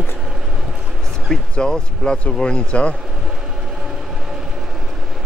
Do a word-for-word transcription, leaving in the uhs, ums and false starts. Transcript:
Z pizzą z placu Wolnica.